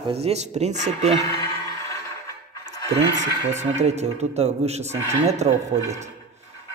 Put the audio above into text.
Вот здесь, в принципе, вот смотрите, вот тут выше сантиметра уходит.